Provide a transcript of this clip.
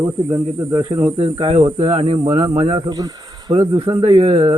व्यवस्थित गंगेचं दर्शन होतं, काय होतं आणि मनासारखं परत दुसऱ्यांदा.